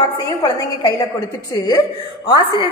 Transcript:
பாக்ஸையும் குழந்தைங்க கையில கொடுத்துட்டு ஆசிரியர்.